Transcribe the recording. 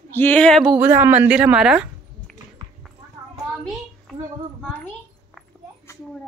ये है बूबू धाम मंदिर हमारा।